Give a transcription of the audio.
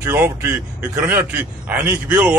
Ovči i Krnjači, a njih bilo.